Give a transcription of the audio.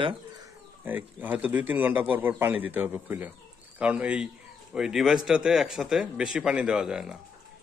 হয়তো 2-3 ঘন্টা পর পর পানি দিতে হবে খুলে, কারণ ওই ডিভাইসটাতে একসাথে বেশি পানি দেওয়া যায় না।